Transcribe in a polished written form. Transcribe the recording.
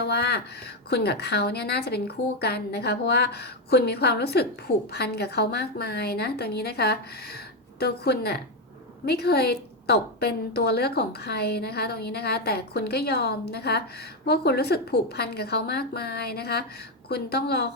ว่าคุณกับเขาเนี่ยน่าจะเป็นคู่กันนะคะ เพราะว่าคุณมีความรู้สึกผูกพันกับเขามากมายนะตรงนี้นะคะ ตัวคุณน่ะ ไม่เคยตกเป็นตัวเลือกของใครนะคะ ตรงนี้นะคะ แต่คุณก็ยอมนะคะ ว่าคุณรู้สึกผูกพันกับเขามากมายนะคะ คุณต้องรอ